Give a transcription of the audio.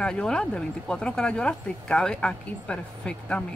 Crayolas, de 24 crayolas, te cabe aquí perfectamente.